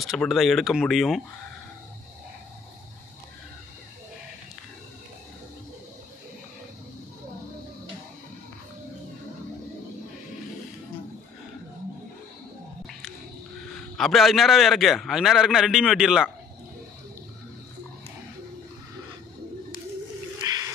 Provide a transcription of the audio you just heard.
கஷ்டப்பட்டு தான் எடுக்க முடியும். அப்படியே அதுக்கு நேராகவே இறக்கு. அதுக்கு நேராக இறக்குனா ரெண்டையுமே வெட்டிடலாம்.